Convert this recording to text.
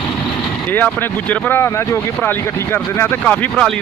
एह् अपने गुज्जर भ्राऽ न जो कि पराली कट्ठी करदे न ते काफी पराली।